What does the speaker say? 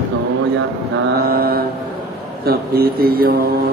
โสยะถา สัพพีติโย